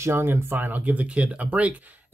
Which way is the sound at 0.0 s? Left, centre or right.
Right.